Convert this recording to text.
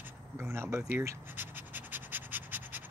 Going out both ears.